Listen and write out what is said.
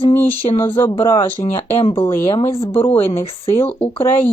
Розміщено зображення емблеми Збройних сил України.